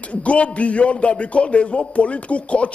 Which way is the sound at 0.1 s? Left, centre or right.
Left.